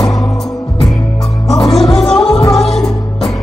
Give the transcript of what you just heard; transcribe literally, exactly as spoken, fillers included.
I'm feeling alright.